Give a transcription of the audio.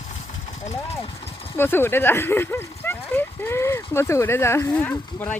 ไปเลย บ่สูตรได้จ้ะ บ่สูตรได้จ้ะ บ่ได้